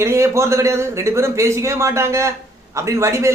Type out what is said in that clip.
இணையே போறது கிடையாது, ரெண்டு பேரும் பேசிக்கவே மாட்டாங்க அப்படின்னு வடிவேல்.